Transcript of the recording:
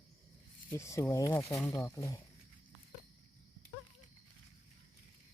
สวยๆค่ะสองดอกเลย